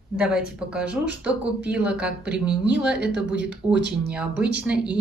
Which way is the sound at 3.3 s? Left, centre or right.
Right.